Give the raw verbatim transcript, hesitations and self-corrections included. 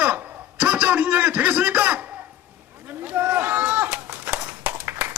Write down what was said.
조합장을 인정해 되겠습니까?